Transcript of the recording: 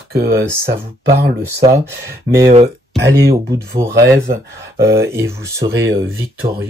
Que ça vous parle ça, mais allez au bout de vos rêves et vous serez victorieux.